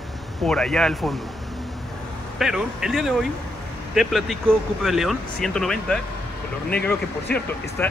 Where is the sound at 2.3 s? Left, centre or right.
Centre.